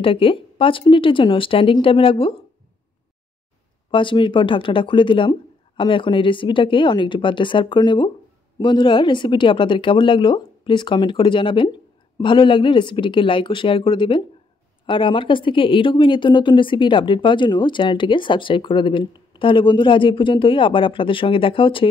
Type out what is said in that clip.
এটাকে 5 মিনিটের জন্য স্ট্যান্ডিং টাইমে রাখবো। 5 মিনিট পর ঢাকনাটা খুলে দিলাম। আমি এখন এই রেসিপিটাকে অনেকটি পাত্রে সার্ভ করে নেব। বন্ধুরা, রেসিপিটি আপনাদের কেমন লাগলো প্লিজ কমেন্ট করে জানাবেন। ভালো লাগলে রেসিপিটিকে লাইক ও শেয়ার করে দেবেন। আর আমার কাছ থেকে এইরকমই নিত্য নতুন রেসিপির আপডেট পাওয়ার জন্য চ্যানেলটিকে সাবস্ক্রাইব করে দেবেন। তাহলে বন্ধুরা, আজ এই পর্যন্তই। আবার আপনাদের সঙ্গে দেখা হচ্ছে।